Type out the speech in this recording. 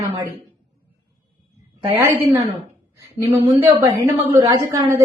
ಮಾಡಿ. ತಯಾರಿದ್ದೀನಿ ನಾನು. ನಿಮ್ಮ ಮುಂದೆ ಒಬ್ಬ ಹೆಣ್ಣು ಮಗಳು ರಾಜಕಾರಣದಲ್ಲಿ.